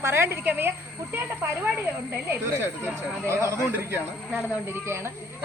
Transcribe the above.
പറയാണ്ടിരിക്കാൻ വയ്യ, കുട്ടികളുടെ പരിപാടി ഉണ്ടല്ലേ? തീർച്ചയായിട്ടും, തീർച്ചയായിട്ടും. അത് നടന്നുകൊണ്ടിരിക്കുകയാണ്. നടന്നുകൊണ്ടിരിക്കുകയാണ്.